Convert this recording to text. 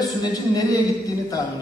Sürecin nereye gittiğini tahmin.